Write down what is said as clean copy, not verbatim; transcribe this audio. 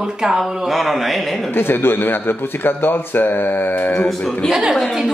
Col cavolo. No, no, lei Te sei due, hai indovinato le Pussycat Dolls e Giusto. Io allora tutti e